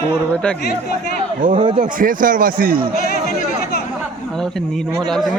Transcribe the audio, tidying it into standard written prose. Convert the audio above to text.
করবেটা কি? ও হয়তো শেষ হওয়ার বাসি। মানে হচ্ছে নির্মল আলটিমেট।